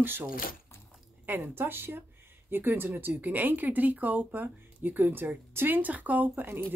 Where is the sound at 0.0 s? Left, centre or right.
Right.